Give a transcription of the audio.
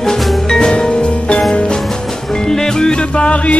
Les rues de Paris.